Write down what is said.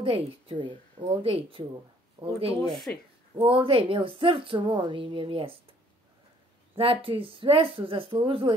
Ovdje ih čuje, ovdje ih čuva. Ovdje U duši. Ovdje im je, u srcu mom im je mjesto. Znači, sve su zaslužili.